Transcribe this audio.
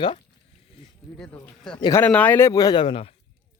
এখানে না এলে বোঝা যাবে না।